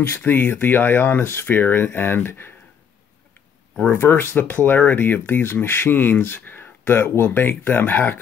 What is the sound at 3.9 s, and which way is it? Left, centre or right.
Speech, left.